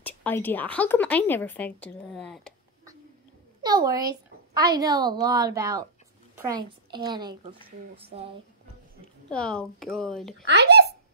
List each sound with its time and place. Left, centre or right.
0.0 s speech: centre
3.6 s a woman's voice: centre
6.3 s a sound: centre
7.1 s a woman's voice: centre
9.3 s speech: centre
10.4 s speech: right